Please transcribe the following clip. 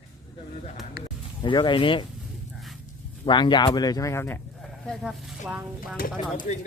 นายกไอ้นี้ วางยาวไปเลยใช่ไหมครับเนี่ย ใช่ครับ วางตลอด